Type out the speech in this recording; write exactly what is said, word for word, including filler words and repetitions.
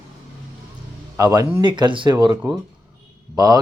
అవన్నీ కలిసే వరకు బాగా.